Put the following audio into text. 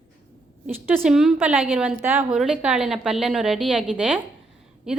ಇಷ್ಟು ಸಿಂಪಲ್ ಆಗಿರುವಂಥ ಹುರುಳಿಕಾಳಿನ ಪಲ್ಯನೂ ರೆಡಿಯಾಗಿದೆ. ಇದು.